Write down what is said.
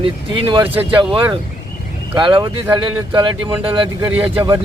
आणि 3 वर्षाच्या वर कालावधी झालेले तलाठी मंडल अधिकारी याच्या बदली.